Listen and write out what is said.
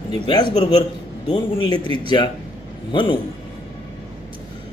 म्हणजे व्यास बरोबर 2 गुणिले त्रिज्या, म्हणून.